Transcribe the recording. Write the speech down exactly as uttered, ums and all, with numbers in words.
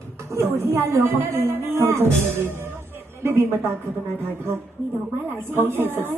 ที่อุทยานหลวงของหญิงเนี่ย ข้าพเจ้าเทวิน ได้บินมาตามคำทำนายทายทัก มีดอกไม้หลายชนิด ของสิ่งศักดิ์ เลย